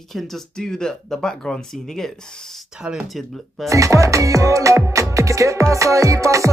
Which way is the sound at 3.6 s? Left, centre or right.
Right.